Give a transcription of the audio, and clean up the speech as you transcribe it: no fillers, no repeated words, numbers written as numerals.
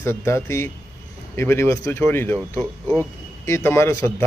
શ્રદ્ધાથી એ બધી વસ્તુ છોડી દો તો એ તમારો શ્રદ્ધા.